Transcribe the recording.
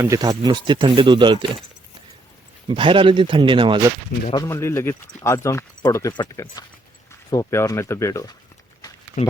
आमची थात नुसती थंडीत उधळते. बाहेर आले ती थंडी नाही वाजत. घरात म्हणली लगेच आज जाऊन पडतोय पटकन सोप्यावर नाही तर बेडवर.